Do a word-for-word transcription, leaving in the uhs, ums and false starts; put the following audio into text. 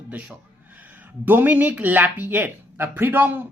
উদ্দেশ্য। Dominic ল্যাপিয়ের freedom.